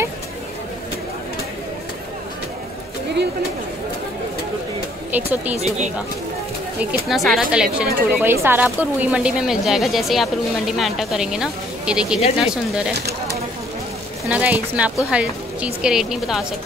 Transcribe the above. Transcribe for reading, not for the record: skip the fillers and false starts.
130 रुपये का। ये कितना सारा कलेक्शन है चूड़ों का। ये सारा आपको रुई मंडी में मिल जाएगा। जैसे ही आप रुई मंडी में एंटर करेंगे ना, ये देखिए कितना सुंदर है ना गाइस। मैं आपको हर चीज़ के रेट नहीं बता सकती।